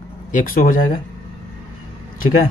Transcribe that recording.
100 हो जाएगा, ठीक है।